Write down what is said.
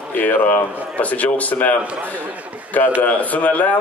Ir pasidžiaugsime, kad finale.